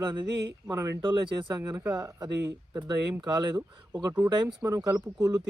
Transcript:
అనేది మనం ఎంటోలే చేసాం కనుక అది పెద్ద ఏం కాలేదు. ఒక 2 టైమ్స్ మనం కలుపు కూళ్ళు.